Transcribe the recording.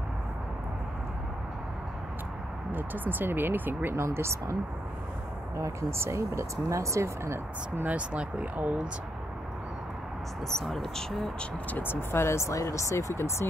There doesn't seem to be anything written on this one that I can see, but it's massive and it's most likely old. It's the side of a church. I have to get some photos later to see if we can see